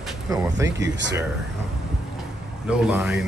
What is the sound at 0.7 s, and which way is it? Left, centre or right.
Speech, right.